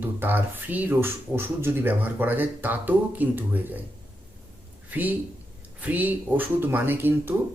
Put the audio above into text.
তার ফ্রি ওষুধ যদি ব্যবহার করা যায় তাতেও কিন্তু হয়ে যায়। ফ্রি ওষুধ মানে কিন্তু।